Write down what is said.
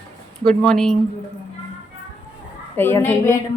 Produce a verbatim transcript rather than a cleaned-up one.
Good morning. તૈયાર થઈ ગયા?